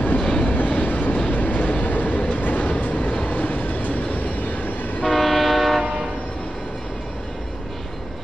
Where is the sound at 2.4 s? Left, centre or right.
Left.